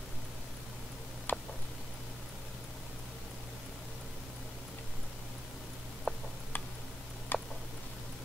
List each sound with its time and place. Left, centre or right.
1.3 s tick: left
6.1 s tick-tock: centre
7.3 s tick-tock: left